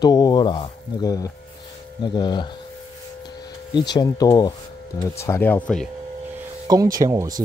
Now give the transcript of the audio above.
多啦，那个1000多的材料费，工钱我是。